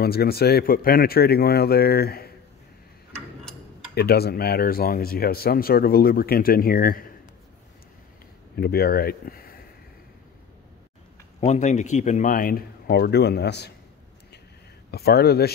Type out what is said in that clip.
Everyone's going to say put penetrating oil there. It doesn't matter as long as you have some sort of a lubricant in here. It'll be all right. One thing to keep in mind while we're doing this, the farther this